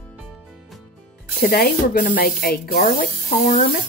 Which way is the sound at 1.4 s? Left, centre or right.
Left.